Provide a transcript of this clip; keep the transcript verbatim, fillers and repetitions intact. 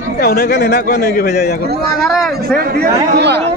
ᱩᱱᱟᱹᱜ ᱜᱟᱱ ᱦᱮᱱᱟᱜ ᱠᱚᱣᱟ, ᱱᱩᱭ ᱜᱮ ᱵᱷᱮᱡᱟᱭᱟ ᱠᱚ।